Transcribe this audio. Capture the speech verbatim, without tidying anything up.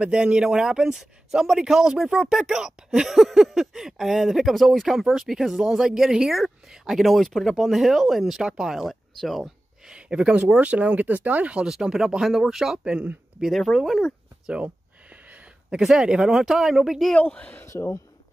But then you know what happens? Somebody calls me for a pickup. And the pickups always come first because as long as I can get it here, I can always put it up on the hill and stockpile it. So if it comes worse and I don't get this done, I'll just dump it up behind the workshop and be there for the winter. So like I said, if I don't have time, no big deal. So.